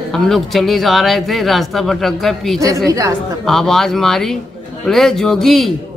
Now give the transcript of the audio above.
हम लोग चले जा रहे थे, रास्ता भटक गए, पीछे से आवाज मारी, बोले जोगी।